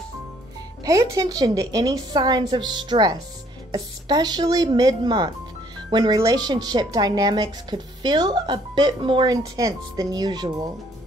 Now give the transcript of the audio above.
Pay attention to any signs of stress, especially mid-month, when relationship dynamics could feel a bit more intense than usual.